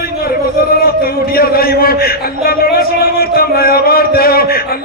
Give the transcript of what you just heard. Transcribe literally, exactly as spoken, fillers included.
বছরের রক্ত উঠিয়া যাইব। আল্লাহ, লড়াচড়া করতাম না, আবার দেও। আল্লাহ।